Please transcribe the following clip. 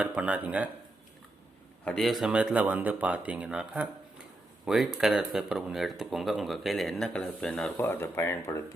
பண்ணாதீங்க. அதே சமயத்தில் வந்து பார்த்தீங்கன்னாக்கா white colour paper ஒன்று எடுத்துக்கோங்க. உங்கள் கையில் என்ன கலர் பேனா இருக்கோ அதை பயன்படுத்தி.